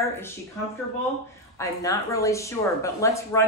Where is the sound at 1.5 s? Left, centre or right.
Centre.